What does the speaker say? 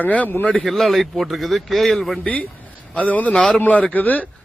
முன்னாடி ஹெல்லா லைட் போட்டிருக்குது. KL வண்டி அது வந்து நார்மலா இருக்குது.